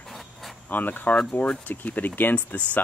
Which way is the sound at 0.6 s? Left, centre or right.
Left.